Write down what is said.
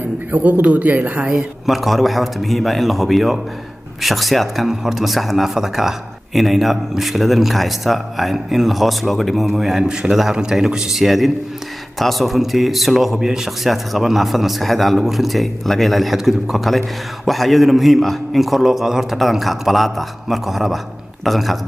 Xuquuqdoodii ay lahaayeen. Marka hore waxaa horta muhiim ah in la hubiyo shakhsiyaadkan horta maskaxda naafada ka ah inayna mushkilada nimka haysta in hoos looga dhimo mooyaane mushkiladaha runtii ayna kusii siyaadin, taasoo runtii si loo hubiyo in shakhsiyaadka qaba naafada maskaxeed aan lagu runtii laga ilaaliyo xadgudubka kale. Waxaa iyaduna muhiim ah in kor loo qaado horta dhaqanka aqbalaada marka horeba dhaqanka.